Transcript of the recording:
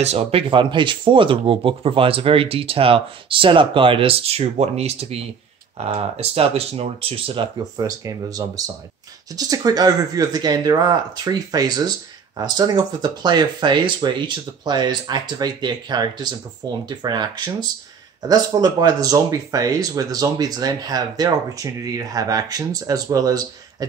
Oh, beg your pardon, page 4 of the rulebook provides a very detailed setup guide as to what needs to be established in order to set up your first game of Zombicide. So just a quick overview of the game. There are 3 phases. Starting off with the player phase, where each of the players activate their characters and perform different actions. And that's followed by the zombie phase, where the zombies then have their opportunity to have actions, as well as a